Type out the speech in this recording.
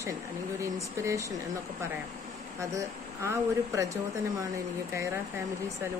അല്ലെങ്കിൽ ഒരു ഇൻസ്പിറേഷൻ എന്നൊക്കെ പറയാം. അത് ആ ഒരു പ്രചോദനമാണ് എനിക്ക് കൈറ ഫാമിലി സലൂൺ.